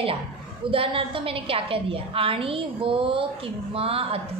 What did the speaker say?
उदाहरणार्थ मैंने क्या क्या दिया? आणि, व, किंवा, अथवा.